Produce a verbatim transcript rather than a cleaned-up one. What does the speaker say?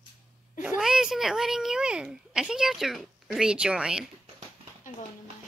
Why isn't it letting you in? I think you have to rejoin. I'm going to mine.